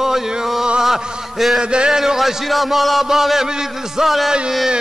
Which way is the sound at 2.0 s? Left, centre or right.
Centre.